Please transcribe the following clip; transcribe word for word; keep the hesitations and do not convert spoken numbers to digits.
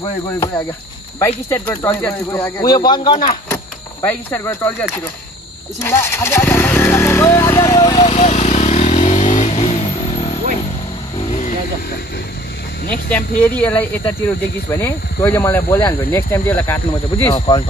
गयो गयो गयो आगे। बाइक स्टार्ट गरेर चलिदिइहाल्छु। उयो बन्द गर्न। बाइक स्टार्ट गरेर चलिदिइहाल्छु छिटो। एकछिन ला, आगे आगे आगे आगे आगे। ओइ, नेक्स्ट टाइम फेरि यसलाई यतातिर देखिस् भने तैँले मलाई बोलाइहाल्नु। नेक्स्ट टाइम चाहिँ यसलाई काट्नुपर्छ, बुझिस्?